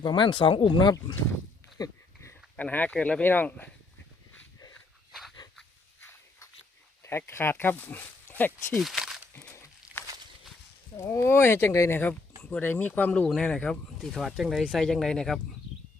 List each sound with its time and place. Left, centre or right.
0.0 s speech: left
2.3 s speech: centre
7.0 s speech: left
8.7 s speech: centre
11.0 s speech: left
12.4 s speech: left